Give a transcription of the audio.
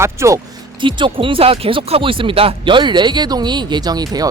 앞쪽, 뒤쪽 공사 계속하고 있습니다. 14개 동이 예정이 되어